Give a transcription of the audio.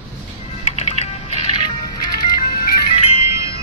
(no speech)